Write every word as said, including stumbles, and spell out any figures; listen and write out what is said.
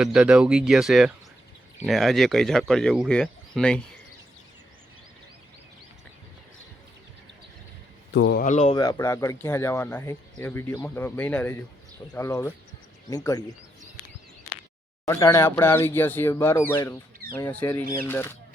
દાદા ઉગી ગયા છે ને આજે કંઈ ઝાકળ જેવું છે નહીં. તો હાલો હવે આપણે આગળ ક્યાં જવાના છે એ વિડીયોમાં તમે બન્યા રહેજો. તો ચાલો હવે નીકળીએ. અટાણે આપણે આવી ગયા છીએ બારોબાર અહીંયા શેરીની અંદર.